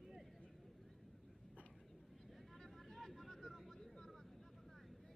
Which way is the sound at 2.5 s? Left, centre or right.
Centre.